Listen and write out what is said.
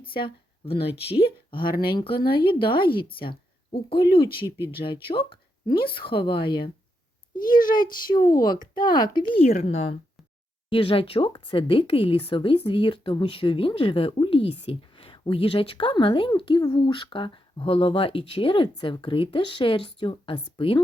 Вночі гарненько наїдається, у колючий піджачок ніс ховає. Їжачок, так, вірно. Їжачок – це дикий лісовий звір, тому що він живе у лісі. У їжачка маленькі вушка, голова і черевце вкрите шерстю, а спинка